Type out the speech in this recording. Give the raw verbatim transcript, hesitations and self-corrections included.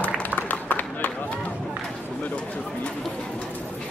Naja, sind wir doch zufrieden.